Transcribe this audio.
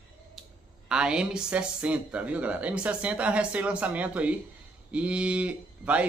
A M60, viu, galera? A M60 é um recém-lançamento aí e vai